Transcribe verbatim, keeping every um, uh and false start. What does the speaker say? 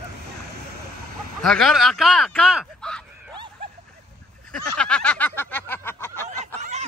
Agarra, acá, acá.